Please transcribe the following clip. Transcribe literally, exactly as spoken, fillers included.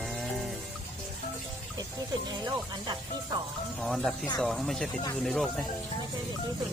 เผ็ดที่สุดในโลกอันดับที่สอง อ๋ออันดับที่สองไม่ใช่เผ็ดที่สุดในโลกนะ ไม่ใช่เผ็ดที่สุด